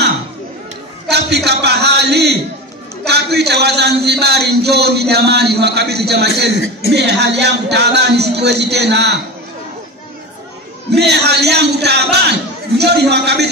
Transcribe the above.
Kafika pahali kapita Wazanzibari, njoni jamani, niwakabidhi chama chenu. Mie hali yangu taabani, sikiwezi tena. Mie hali yangu taabani, njoni niwakabidhi.